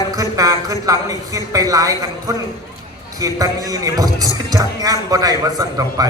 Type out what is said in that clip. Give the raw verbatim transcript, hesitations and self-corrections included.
ขึ้นนาขึ้นหลังนี่คิดไปหลายกันคน ขีดตานีนี่บ่จัดงานบ่ได้ว่าสั่นต่อไป